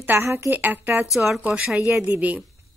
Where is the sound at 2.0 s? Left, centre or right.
Right.